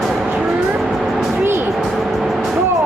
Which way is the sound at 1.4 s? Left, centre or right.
Right.